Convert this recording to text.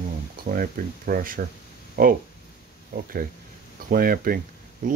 Clamping pressure. Oh, okay. Clamping.